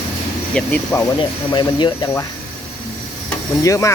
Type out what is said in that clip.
7 ลิตรเปล่าวะเนี่ยทำไมมันเยอะจังวะ มันเยอะมาก